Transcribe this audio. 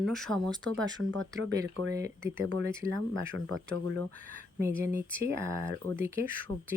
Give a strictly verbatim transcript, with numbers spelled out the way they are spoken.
সমস্ত বাসনপত্র বের করে দিতে বলেছিলাম, বাসনপত্রগুলো মেজে নিচ্ছি। আর ওদিকে সবজি।